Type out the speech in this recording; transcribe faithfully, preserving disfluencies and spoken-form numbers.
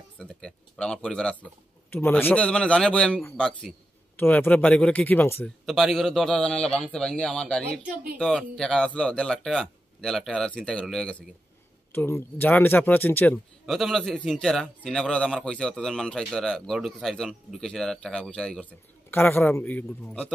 দেখে ওরা আমার পরিবার আসলো। তো মানে আমি তো মানে জানের বই আমি বাগছি। তো এরপরে বাড়ি করে কি কি ভাঙছে? তো বাড়ি ঘরে দরজা জানালা ভাঙছে, ভাঙে আমার গাড়ির তো টাকা আসলো দেড় লাখ টাকা, দেড় লাখ টাকা আর চিন্তা করে লয়ে গেছে কি। তো যারা নিচে আপনারা চিনছেন? হয়তো আমরা চিনছে এরা, চিনা পরে আমার কইছে অতজন মানুষ আইসলো, এরা ঘর ঢুকে চারজন ঢুকে সেরা টাকা পয়সা ই করছে। কারা কারা? ও তো।